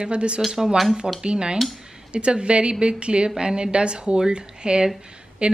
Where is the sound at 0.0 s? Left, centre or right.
Right.